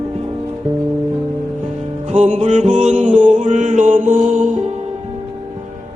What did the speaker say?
검붉은 노을 넘어.